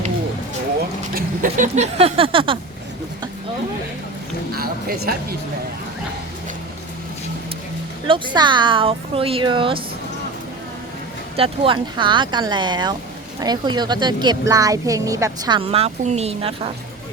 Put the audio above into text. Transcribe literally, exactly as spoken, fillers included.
โอ้ อาเพชรอีกแล้ว ลูกสาวครูยูส จะทวนท้ากันแล้วอันนี้ครูยูก็จะเก็บลายเพลงนี้แบบฉ่ำมากพรุ่งนี้นะคะ